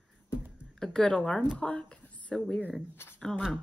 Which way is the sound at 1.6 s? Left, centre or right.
Left.